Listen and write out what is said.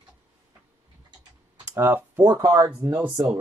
4 cards, no silver.